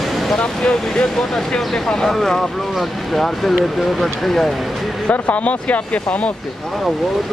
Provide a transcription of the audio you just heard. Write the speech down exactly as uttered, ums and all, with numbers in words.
Sir आपके video बहुत अच्छे होते हैं फार्म हाउस। आप लोग प्यार से लेते हो तो अच्छे ही आएंगे। Sir farm house के, आपके फार्म हाउस के। हाँ वो।